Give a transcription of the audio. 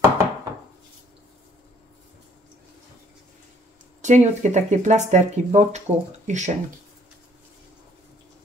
Cieniutkie takie plasterki boczku i szynki.